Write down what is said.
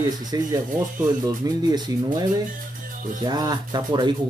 16 de agosto del 2019, pues ya está por ahí jugando.